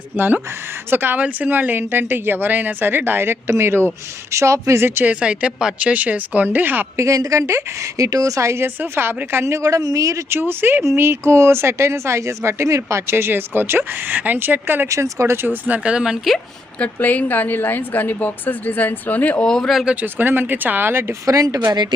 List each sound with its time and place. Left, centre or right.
0.2 s a woman's voice: right
5.0 s speech: centre
5.8 s speech: right
6.9 s a woman's voice: right
8.6 s a woman's voice: right
10.2 s a woman's voice: right
13.1 s a woman's voice: right
14.8 s speech: right
15.6 s speech: right
16.8 s a woman's voice: left
19.5 s speech: centre
20.0 s a woman's voice: right
21.2 s speech: right